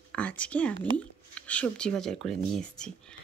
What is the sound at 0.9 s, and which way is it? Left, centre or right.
Speech, centre.